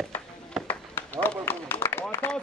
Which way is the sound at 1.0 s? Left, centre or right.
Left.